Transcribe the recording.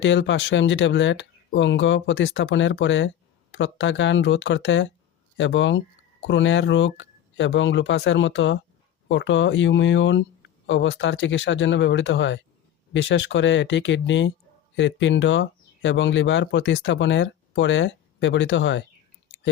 টেল 500 MG tablet অঙ্গ প্রতিস্থাপনের পরে প্রত্যাখ্যান রোধ করতে এবং ক্রোনের রোগ এবং লুপাসের মতো অটোইমিউন অবস্থার চিকিৎসার জন্য ব্যবহৃত হয়। বিশেষ করে এটি কিডনি, হৃৎপিণ্ড এবং লিভার প্রতিস্থাপনের পরে ব্যবহৃত হয়।